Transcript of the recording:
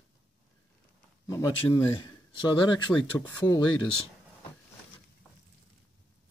Not much in there. So that actually took 4 litres.